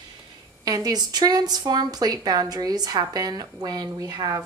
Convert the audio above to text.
And these transform plate boundaries happen when we have